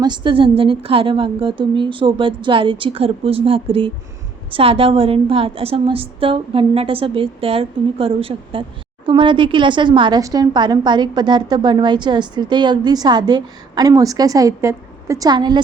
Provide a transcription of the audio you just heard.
मस्त झणझणीत खारं वांगं, तुम्ही सोबत ज्वारीची खरपूस भाकरी, साधा वरण भात असा मस्त भन्नाट असा बेत तयार तुम्ही करू शकतात. तुम्हाला देखील असाच महाराष्ट्रीयन पारंपरिक पदार्थ बनवायचे असतील, ते अगदी साधे आणि मोजक्या साहित्यात, तर चॅनलला.